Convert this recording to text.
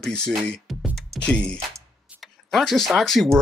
MPC key. Actually, this actually works.